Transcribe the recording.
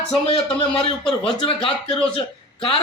સમયે તમે મારી ઉપર વજ્રઘાત કર્યો છે.